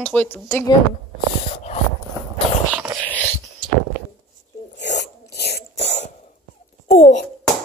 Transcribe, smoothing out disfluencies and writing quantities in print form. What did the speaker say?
Can't wait to dig in. Oh.